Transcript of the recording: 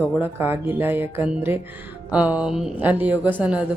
ತೊಗೊಳಕ್ಕಾಗಿಲ್ಲ, ಯಾಕಂದರೆ ಅಲ್ಲಿ ಯೋಗಾಸನದ.